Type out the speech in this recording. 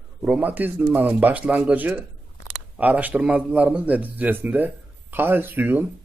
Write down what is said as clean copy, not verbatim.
Romatizmanın başlangıcı araştırmalarımız neticesinde kalsiyum.